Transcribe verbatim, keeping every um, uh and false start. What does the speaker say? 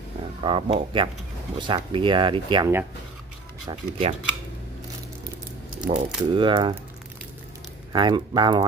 Có bộ kẹp, bộ sạc đi đi kèm nhá, sạc đi kèm. Bộ cứ hai ba món.